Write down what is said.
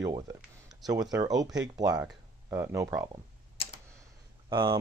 Deal with it. So with their opaque black, no problem.